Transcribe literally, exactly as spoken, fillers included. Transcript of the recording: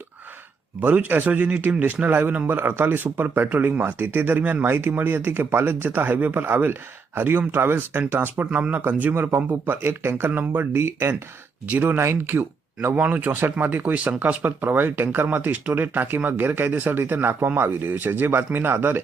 Bharuch એસઓજીની team national highway number અડતાલીસ ઉપર પેટ્રોલિંગમાં હતી. તે દરમિયાન માહિતી મળી હતી કે પાલેજ જતા હાઈવે પર આવેલ હરિઓમ travels and transport નામના કન્ઝ્યુમર પંપ ઉપર એક tanker number D N zero nine Q નવ્વાણું ચોસઠમાંથી કોઈ શંકાસ્પદ પ્રવાહી ટેન્કરમાંથી સ્ટોરેજ ટાંકીમાં ગેરકાયદેસર રીતે નાખવામાં આવી રહ્યું છે. જે બાતમીના આધારે.